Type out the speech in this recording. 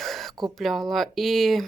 Купляла. І